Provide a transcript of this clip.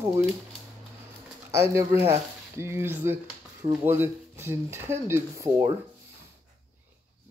Hopefully, I never have to use it for what it's intended for.